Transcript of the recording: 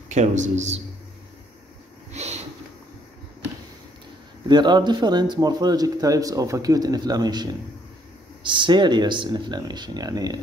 Causes. There are different morphologic types of acute inflammation. Serious inflammation يعني.